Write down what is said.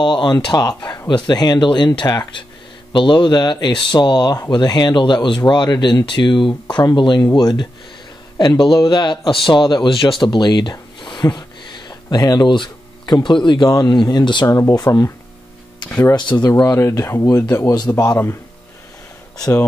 On top with the handle intact. Below that, a saw with a handle that was rotted into crumbling wood. And below that, a saw that was just a blade. The handle was completely gone and indiscernible from the rest of the rotted wood that was the bottom. So.